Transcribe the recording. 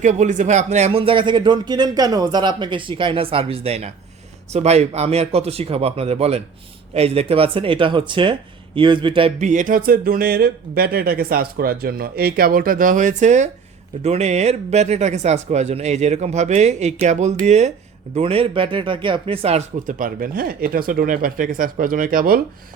বলি যে ভাই, আপনারা এমন জায়গা থেকে ড্রোন কিনেন কেন যারা আপনাকে শিখায় না, সার্ভিস দেয় না? সো ভাই, আমি আর কত শিখাবো আপনাদের বলেন। এই যে দেখতে পাচ্ছেন, এটা হচ্ছে USB type B, এটা হচ্ছে ড্রোনের ব্যাটারিটাকে চার্জ করার জন্য। এই কেবলটা দেওয়া হয়েছে ড্রোনের ব্যাটারিটাকে চার্জ করার জন্য। এই যে এরকমভাবে এই কেবল দিয়ে ড্রোনের ব্যাটারিটাকে আপনি চার্জ করতে পারবেন। হ্যাঁ, এটা হচ্ছে ড্রোনের ব্যাটারিটাকে চার্জ করার জন্য কেবল।